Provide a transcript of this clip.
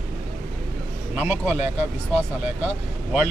నమ్మకం లేక, విశ్వాసం లేక వాళ్ళు.